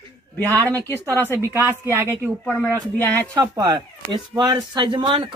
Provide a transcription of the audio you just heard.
बिहार में किस तरह से विकास किया गया कि ऊपर में रख दिया है छप्पर, इस पर सजमन।